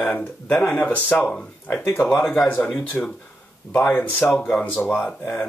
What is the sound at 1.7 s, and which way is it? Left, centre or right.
Speech, left.